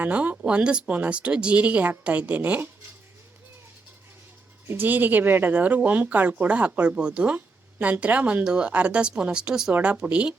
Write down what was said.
ನಾನು 1 ಸ್ಪೂನಷ್ಟು ಜೀರಿಗೆ ಹಾಕ್ತಾ ಇದ್ದೇನೆ. ಜೀರಿಗೆ ಬೇಡದವರು ಓಂಕಾಳು ಕೂಡ ಹಾಕ್ಕೊಳ್ಬೋದು. ನಂತರ ಒಂದು ಅರ್ಧ ಸ್ಪೂನಷ್ಟು ಸೋಡಾ ಪುಡಿ.